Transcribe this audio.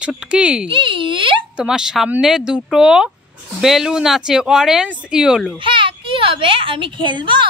ছুটকি, কি? তোমার সামনে দুটো বেলুন আছে, অরেঞ্জ ইয়েলো। হ্যাঁ, কি হবে? আমি খেলবো।